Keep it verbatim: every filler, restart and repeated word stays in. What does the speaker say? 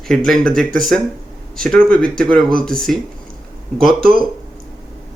হেডলাইনটা দেখতেছেন সেটার উপর ভিত্তি করে বলতেছি, গত।